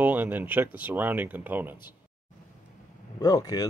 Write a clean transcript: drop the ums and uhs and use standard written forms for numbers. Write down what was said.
And then check the surrounding components. Well, kids,